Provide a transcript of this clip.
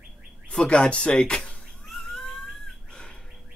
For God's sake.